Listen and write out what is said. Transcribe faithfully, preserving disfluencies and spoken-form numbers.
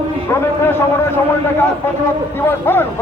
শ্রমিকদের সংগঠনের সমন্বয়কে আজ প্রতিবাদ দিবস পালন।